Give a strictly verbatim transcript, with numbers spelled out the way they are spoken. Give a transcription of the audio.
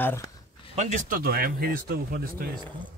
पण दिसतो तो, हे दिसतो, वूफर दिसतो, हे दिसतो.